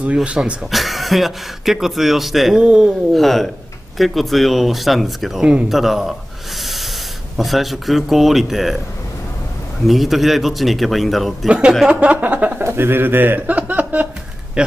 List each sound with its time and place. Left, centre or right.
0.0 s speech: centre
0.7 s speech: centre
3.1 s speech: centre
6.6 s snort: centre
7.3 s speech: centre
9.8 s speech: centre
11.4 s a man's voice: centre